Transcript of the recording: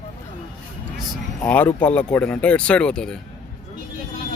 ఆరు పళ్ళ కోడనంట. ఎటు సైడ్ పోతుంది?